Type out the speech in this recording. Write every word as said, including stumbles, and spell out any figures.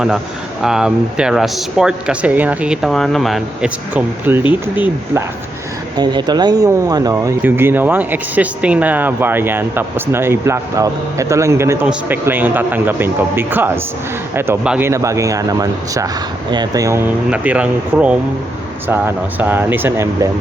Ano, um, Terra Sport kasi nakikita nga naman, it's completely black. And ito lang yung ano, yung ginawang existing na variant tapos na i-blacked out. Ito lang, ganitong spec lang yung tatanggapin ko because ito, bagay na bagay nga naman siya. Ito yung natirang chrome sa ano, sa Nissan emblem.